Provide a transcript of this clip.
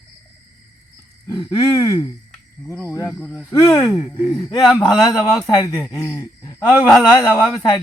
গুরু, ইয়া গুরু। এ আমি ভালো হয়ে যাবো, আমাকে ছাড় দে, আমি ভালো হয়ে যাবো, আমি ছাড়।